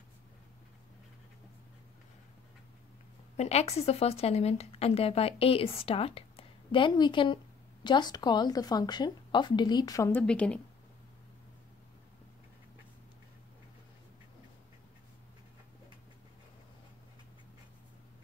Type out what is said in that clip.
When x is the first element and thereby a is start, then we can just call the function of delete from the beginning.